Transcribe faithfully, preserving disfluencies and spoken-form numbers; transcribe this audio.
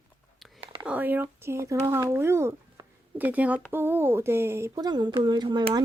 어, 이렇게 들어가고요. 이제 제가 또 이제 포장용품을 정말 많이